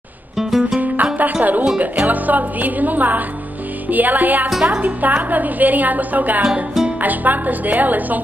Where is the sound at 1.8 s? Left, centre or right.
Right.